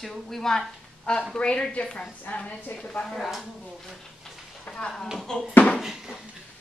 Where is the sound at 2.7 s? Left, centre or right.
Left.